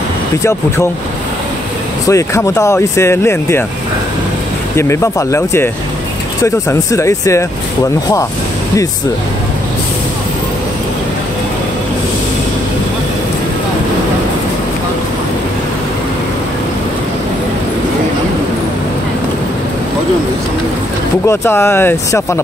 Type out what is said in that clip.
比较普通，所以看不到一些亮点，也没办法了解这座城市的一些文化历史。不过在下方的。